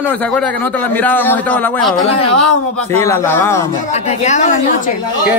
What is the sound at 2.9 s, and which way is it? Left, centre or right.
Speech, centre.